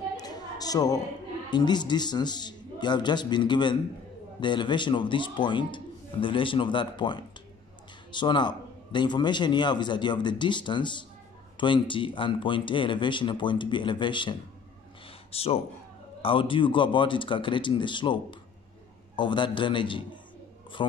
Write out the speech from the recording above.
So in this distance, you have just been given the elevation of this point and the elevation of that point. So now the information you have is that you have the distance 20 and point A elevation and point B elevation. So how do you go about it calculating the slope of that drainage? From